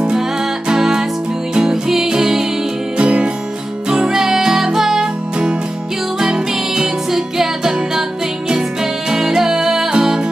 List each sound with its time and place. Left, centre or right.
0.7 s music: centre
3.0 s music: right
9.1 s music: centre